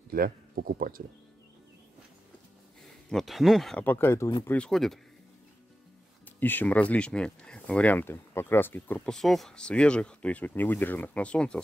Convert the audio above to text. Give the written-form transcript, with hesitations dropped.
для покупателя. Вот. Ну, а пока этого не происходит, ищем различные варианты покраски корпусов, свежих, то есть вот не выдержанных на солнце, а